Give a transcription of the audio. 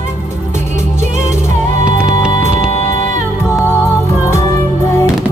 Vì chính em cô gái này.